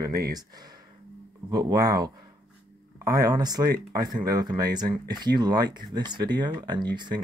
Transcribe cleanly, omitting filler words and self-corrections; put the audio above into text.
These. But wow, I honestly, I think they look amazing. If you like this video and you think